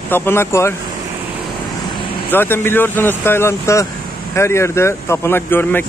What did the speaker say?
Tapınak var. Zaten biliyorsunuz Tayland'da her yerde tapınak görmek.